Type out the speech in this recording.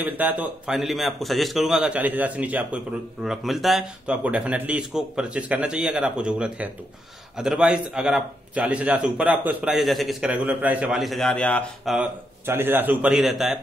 मिलता है। तो फाइनली मैं आपको सजेस्ट करूंगा, अगर 40,000 से नीचे आपको प्रोडक्ट मिलता है तो आपको डेफिनेटली इसको परचेज करना चाहिए अगर आपको जरूरत है तो। अदरवाइज अगर आप 40,000 से ऊपर आपको इस प्राइस है, जैसे कि इसका रेगुलर प्राइस 44,000 या 40,000 से ऊपर ही रहता है।